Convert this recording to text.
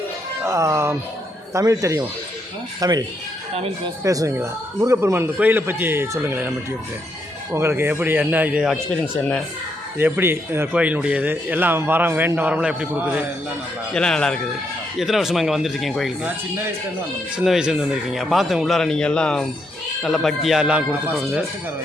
தமிழ் தெரியும்? தமிழ் தமிழ் பேசுவீங்களா? முருகப்பெருமான் இந்த கோயிலை பற்றி சொல்லுங்களேன் நம்ம டியூப்க்கு. உங்களுக்கு எப்படி, என்ன இது எக்ஸ்பீரியன்ஸ் என்ன, இது எப்படி இந்த கோயிலினுடையது எல்லாம் வரம் வேண்ட வரமெல்லாம் எப்படி கொடுக்குது? எல்லாம் நல்லா. எல்லாம் நல்லா இருக்குது. எத்தனை வருஷமாக இங்கே வந்துட்டுருக்கீங்க கோயிலுக்கு? நான் சின்ன வயசுலேருந்து வந்தேன். சின்ன வயசுலேருந்து வந்திருக்கீங்க. பார்த்தேன் உள்ளார நீங்கள் எல்லாம் நல்ல பக்தியாக எல்லாம் கொடுத்துட்டு வந்து.